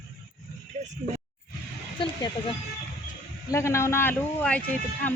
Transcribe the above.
चल की आता जा. लग्नावून आलो, आईच्या इथं थांब.